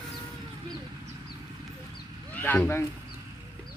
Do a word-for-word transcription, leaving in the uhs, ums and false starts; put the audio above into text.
จานเบิ่ง